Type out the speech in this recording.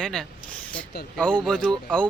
ને આવું બધું આવું.